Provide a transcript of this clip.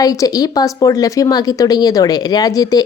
ആഴ്ച E passport ലഭ്യമാക്കി തുടങ്ങിയതോടെ രാജ്യത്തെ